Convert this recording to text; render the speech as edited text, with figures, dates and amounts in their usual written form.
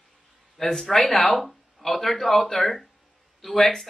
Let's try now, outer to outer, 2x.